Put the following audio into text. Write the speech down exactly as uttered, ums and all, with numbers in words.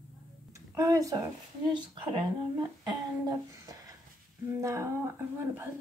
Okay, so I finished cutting them, and now I'm gonna put